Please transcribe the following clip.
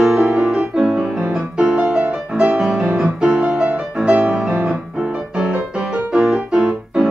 (no speech)